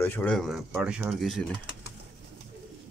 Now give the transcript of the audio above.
छोड़े में पढ़ शड़ किसी ने।